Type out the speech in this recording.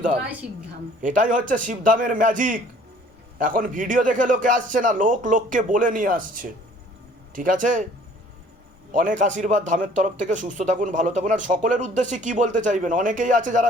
জয় শিবধাম। এটাই হচ্ছে শিবধামের ম্যাজিক। এখন ভিডিও দেখে লোকে আসছে না, লোক লোককে বলে নিয়ে আসছে। ঠিক আছে, অনেক আশীর্বাদ ধামের তরফ থেকে। সুস্থ থাকুন, ভালো থাকুন। আর সকলের উদ্দেশ্যে কি বলতে চাইবেন? অনেকেই আছে যারা